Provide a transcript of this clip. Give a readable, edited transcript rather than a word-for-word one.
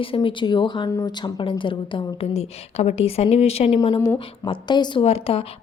ఇచ్చు యోహాన్ను చంపడం జరుగుతూ ఉంటుంది. కాబట్టి ఈ సన్నివేశాన్ని మనము మత్తయి సువార్త.